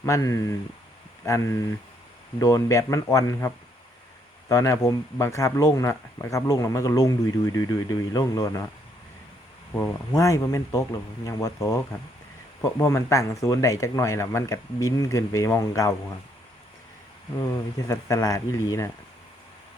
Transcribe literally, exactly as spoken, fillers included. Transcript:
มัน อั่น โดรนแบตมันอ่อนครับ ตอนนั้นผมบังคับลงเนาะ บังคับลงแล้วมันก็ลงดุยดุยดุยดุยดุยลงโลดเนาะ ผมว่าฮ้าย บ่แม่นตกแล้วบ่ ยังบ่ตกครับ พอ พอมันตั้งศูนย์ได้จักหน่อยแล้วมันก็บินขึ้นไปหม้องเก่าครับ เออ ฉลาดอีหลีน่ะ